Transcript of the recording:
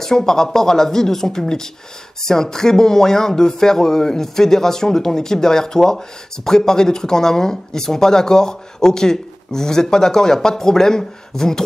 Par rapport à la vie de son public. C'est un très bon moyen de faire une fédération de ton équipe derrière toi, se préparer des trucs en amont, ils sont pas d'accord, ok, vous n'êtes pas d'accord, il n'y a pas de problème, vous me